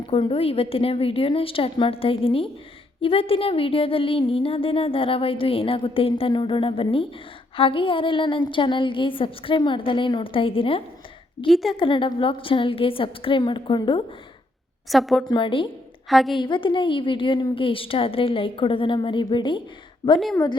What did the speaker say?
ಅಂದ್ಕೊಂಡು ಇವತ್ತಿನ ವಿಡಿಯೋನ ಸ್ಟಾರ್ಟ್ ಮಾಡ್ತಾ ಇದ್ದೀನಿ. ಇವತ್ತಿನ ವಿಡಿಯೋದಲ್ಲಿ ನೀನಾದೇನ ಧಾರಾವಾಹಿದು ಏನಾಗುತ್ತೆ ಅಂತ ನೋಡೋಣ ಬನ್ನಿ. ಹಾಗೆ ಯಾರೆಲ್ಲ ನನ್ನ ಚಾನಲ್ಗೆ ಸಬ್ಸ್ಕ್ರೈಬ್ ಮಾಡ್ದಲೇ ನೋಡ್ತಾ ಇದ್ದೀರಾ, ಗೀತಾ ಕನ್ನಡ ಬ್ಲಾಗ್ ಚಾನಲ್ಗೆ ಸಬ್ಸ್ಕ್ರೈಬ್ ಮಾಡಿಕೊಂಡು ಸಪೋರ್ಟ್ ಮಾಡಿ. ಹಾಗೆ ಇವತ್ತಿನ ಈ ವಿಡಿಯೋ ನಿಮಗೆ ಇಷ್ಟ ಆದರೆ ಲೈಕ್ ಕೊಡೋದನ್ನು ಮರಿಬೇಡಿ. ಬನ್ನಿ, ಮೊದಲು.